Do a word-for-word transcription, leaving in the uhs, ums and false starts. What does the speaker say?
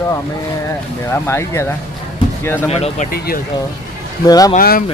તો અમે મેળામાં આવી ગયા હતા કે તમે મેળો પટી ગયો છો. મેળામાં.